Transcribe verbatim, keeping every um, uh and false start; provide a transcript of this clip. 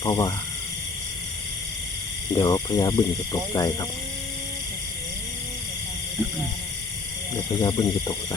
เพราะว่า เดี๋ยวพญาบึ้งจะตกใจครับ เดี๋ยวพญาบึ้งจะตกใจ